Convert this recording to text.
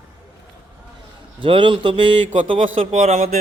জহিরুল, তুমি কত বছর পর আমাদের